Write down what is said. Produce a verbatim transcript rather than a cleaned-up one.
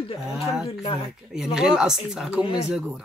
الحمد لله. يعني غير الأصل تاعكم من زاكوره.